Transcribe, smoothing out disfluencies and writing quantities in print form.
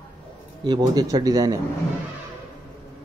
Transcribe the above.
ये बहुत ही अच्छा डिज़ाइन है।